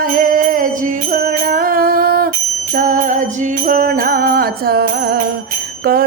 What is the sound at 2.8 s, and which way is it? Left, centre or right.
Jingle bell, right.